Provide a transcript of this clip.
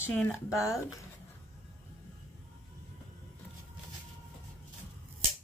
Bug.